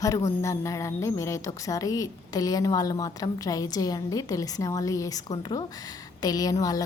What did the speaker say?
ఉంది అన్నాడండి. మీరైతే ఒకసారి తెలియని వాళ్ళు మాత్రం ట్రై చేయండి. తెలిసిన వాళ్ళు చేసుకుంటారు, తెలియని వాళ్ళ.